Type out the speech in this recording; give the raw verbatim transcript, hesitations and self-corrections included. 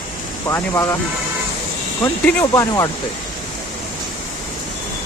पाणी बघा, कंटिन्यू पाणी वाढतंय.